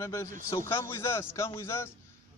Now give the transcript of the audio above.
So come with us, come with us.